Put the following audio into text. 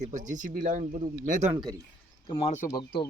પછી જેસીબી લાવીને બધું મેદાન કરી કે માણસો ભક્તો.